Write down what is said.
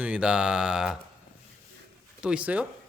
입니다. 또 있어요?